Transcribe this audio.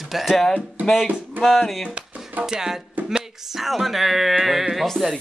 Dad makes money. Dad makes money. When Puff Daddy.